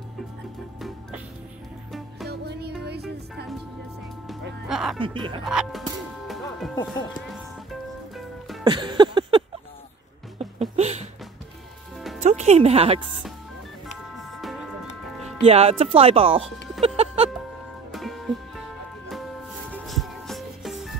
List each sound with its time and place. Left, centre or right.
0.7 s music: centre
2.2 s music: right
4.6 s speech: centre
4.9 s speech: right
5.4 s music: centre
8.2 s music: centre
8.6 s a sound: centre
10.8 s music: right
12.2 s speech: right
13.8 s music: centre
15.4 s speech: right
16.8 s music: right
17.9 s music: centre